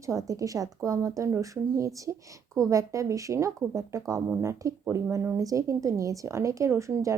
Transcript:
6 থেকে 7 কোয়া মতন রসুন নিয়েছি, খুব একটা বেশি না, খুব একটা কমও না, ঠিক পরিমাণ অনুযায়ী কিন্তু নিয়েছি। অনেকে রসুন যারা